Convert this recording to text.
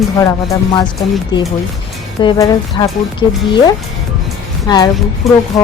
ধরা বাঁধা মাস্ট আমি দেবই। তো এবারে ঠাকুরকে দিয়ে আর পুরো ঘর।